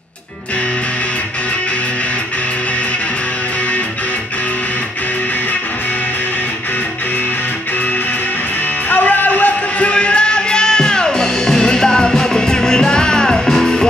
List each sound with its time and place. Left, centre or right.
8.8 s music: left; by 13.8 s centre